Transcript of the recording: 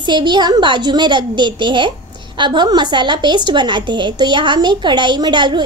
इसे भी हम बाजू में रख देते हैं। अब हम मसाला पेस्ट बनाते हैं। तो यहाँ मैं कढ़ाई में डाल रही हूँ।